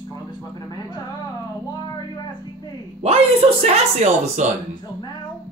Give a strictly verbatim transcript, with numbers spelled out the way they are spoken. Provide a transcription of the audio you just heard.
Strongest weapon imaginable. Uh, why are you asking me? Why are you so sassy all of a sudden? Until now.